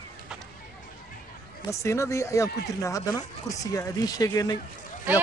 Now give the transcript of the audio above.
Nasiinadii ayaan ku jirnaa haddana kursiga idiin sheegaynay.